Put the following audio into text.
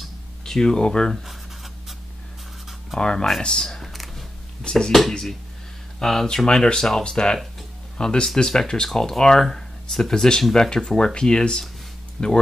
Q over R minus. It's easy peasy. Let's remind ourselves that this vector is called R. It's the position vector for where P is. The